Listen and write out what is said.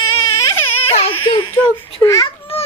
চুপ চুপ চুপ।